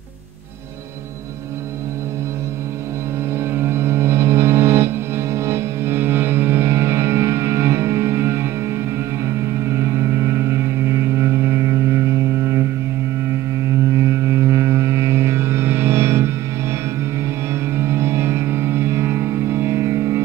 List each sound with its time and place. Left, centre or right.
3.3 s music: right
13.3 s a sound: right
17.7 s music: right